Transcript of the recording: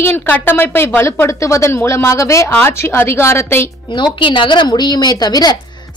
கட்டமைப்பை வலுப்படுத்துவதன் மூலமாகவே ஆட்சி அதிகாரத்தை நோக்கி நகர முடியுமே தவிர.